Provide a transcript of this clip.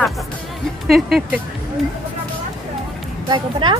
Vai comprar?